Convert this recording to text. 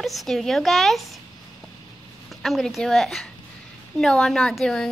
To studio, guys. I'm gonna do it. No, I'm not doing